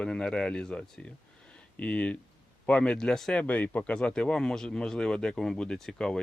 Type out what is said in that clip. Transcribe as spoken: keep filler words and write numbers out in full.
Вони на реалізацію. І пам'ять для себе, і показати вам, мож- можливо, декому буде цікаво.